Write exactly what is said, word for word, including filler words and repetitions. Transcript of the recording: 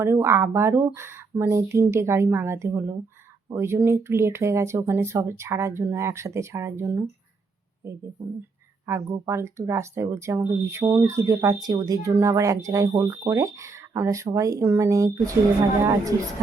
পরেও আবারও মানে তিনটে গাড়ি মাগাতে হলো, ওই জন্য একটু লেট হয়ে গেছে ওখানে সব ছাড়ার জন্য, একসাথে ছাড়ার জন্য। এই দেখুন, আর গোপাল তো রাস্তায় বলছে আমাকে ভীষণ খিদে পাচ্ছে, ওদের জন্য আবার এক জায়গায় হোল্ড করে আমরা সবাই মানে একটু চিড়ে ভাজা আর চিপস।